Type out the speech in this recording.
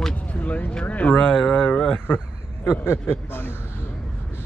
Which two lanes you're in. Right. Funny.